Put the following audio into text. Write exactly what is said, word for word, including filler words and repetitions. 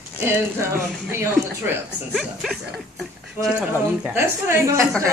And um, be on the trips and stuff. So. But um, that's what Avon's done.